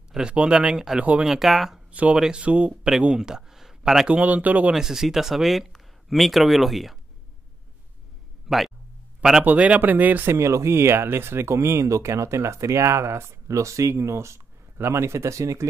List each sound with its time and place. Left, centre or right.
0.1 s speech: centre
1.9 s speech: right
2.1 s speech: centre
2.4 s a man's voice: right; by 4.1 s centre
4.1 s speech: right
4.7 s speech: centre
8.5 s speech: centre
9.4 s speech: right
10.2 s speech: right